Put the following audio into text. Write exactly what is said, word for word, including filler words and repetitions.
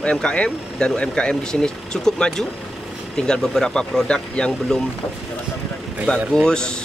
U M K M dan U M K M di sini cukup maju, tinggal beberapa produk yang belum bagus.